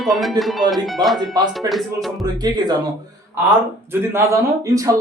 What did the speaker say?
কমেন্টে তোমরা লিখবা যে পাস্ট পার্টিসিপল সম্পর্কে কে কে জানো, আর যদি না জানো ইনশাল্লাহ।